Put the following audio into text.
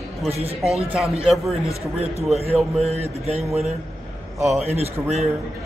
It was his only time he ever in his career threw a Hail Mary at the game winner in his career.